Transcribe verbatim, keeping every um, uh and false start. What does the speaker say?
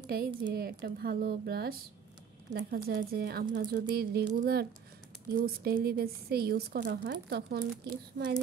এটাই যে একটা ভালো ব্রাশ। দেখা যায় যে আমরা যদি regular use, daily বেসিসে ইউজ করা হয়, তখন কি স্মাইলিং।